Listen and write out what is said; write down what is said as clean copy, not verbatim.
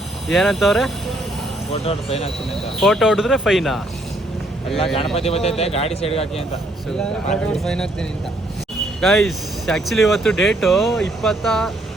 ಏನಂತವ್ರೆ? Photo fine ಹಾಕ್ತೀನಿ ಅಂತ. Photo ಹೊಡೆದ್ರೆ ಫೈನಾ? ಎಲ್ಲ ಗಣಪತಿ ಬರ್ತೈತೆ, ಗಾಡಿ ಸೈಡ್ಗೆ ಹಾಕಿ ಅಂತ. ಫೈನ್ ಹಾಕ್ತೀನಿ ಅಂತ. ಗೈಸ್, ಆ್ಯಕ್ಚುಲಿ ಇವತ್ತು ಡೇಟು 20.